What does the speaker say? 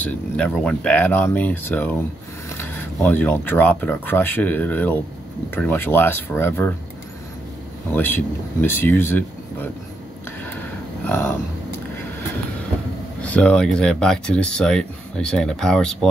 It never went bad on me, so as long as you don't drop it or crush it, it'll pretty much last forever, unless you misuse it. But so like I said, back to this site, like I'm saying, the power supply.